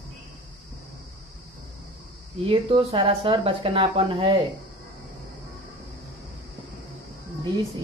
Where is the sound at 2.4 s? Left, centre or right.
Right.